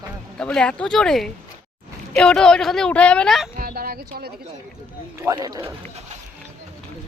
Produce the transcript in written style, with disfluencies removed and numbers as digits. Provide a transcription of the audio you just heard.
তা বলে এত জোরে এ ওটা ওইখান থেকে উঠা যাবে না। হ্যাঁ, দাঁড়া, আগে চল এদিকে চল। টয়লেটে।